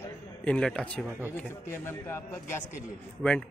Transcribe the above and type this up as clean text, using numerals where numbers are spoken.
Inlet, अच्छी बात। Okay. 50 mm का आपका गैस के लिए। वेंट।